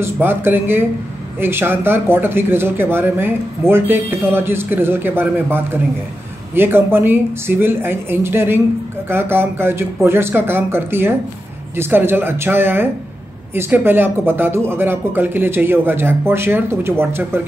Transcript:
बात करेंगे एक शानदार Q3 के रिजल्ट के बारे में, मोल्डटेक टेक्नोलॉजीज के रिजल्ट के बारे में बात करेंगे। ये company civil engineering का काम का जो प्रोजेक्ट्स का काम करती है, जिसका रिजल्ट अच्छा आया है। इसके पहले आपको बता दूं, अगर आपको कल के लिए चाहिए होगा जैकपॉट शेयर तो मुझे व्हाट्सएप करके।